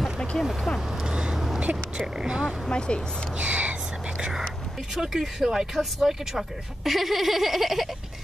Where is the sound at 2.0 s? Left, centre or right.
Centre.